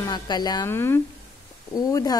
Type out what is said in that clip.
कलम, ऊधा।